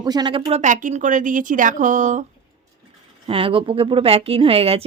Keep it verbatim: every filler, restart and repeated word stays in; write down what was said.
গোপুসোনাকে পুরো প্যাকিং করে দিয়েছি দেখো। হ্যাঁ, গপুকে পুরো প্যাকিং হয়ে গেছে।